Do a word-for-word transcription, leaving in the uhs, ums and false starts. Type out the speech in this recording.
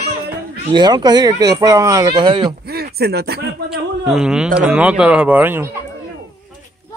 Dijeron que sí, que después la van a recoger ellos. Se nota. Uh-huh, se nota los salvadoreños.